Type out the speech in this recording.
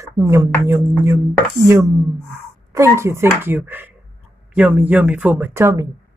Yum, yum, yum, yum. Thank you, thank you. Yummy, yummy for my tummy.